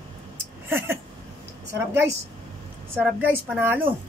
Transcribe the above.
Sarap guys. Sarap guys, panalo.